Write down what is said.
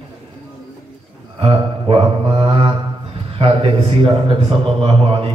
Wa amma haalde e siira Annabi sallallahu alayhi.